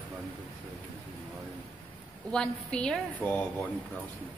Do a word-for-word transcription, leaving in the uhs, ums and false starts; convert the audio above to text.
Hundred seventy-nine One fare? For one person.